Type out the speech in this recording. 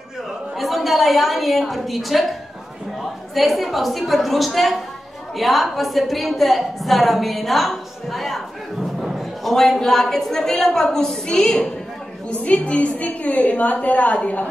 Jaz bom dala Jani en prtiček, zdaj se pa vsi pridružite, ja, pa se primite za ramena. Bomo en vlakec naredili, ampak vsi tisti, ki jo imate radi. A